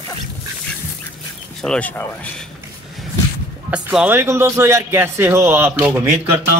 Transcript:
चलो शाबाश। अस्सलाम वालेकुम दोस्तों, यार कैसे हो आप लोग? उम्मीद करता